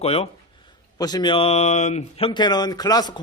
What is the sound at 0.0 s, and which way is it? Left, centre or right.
Speech, left.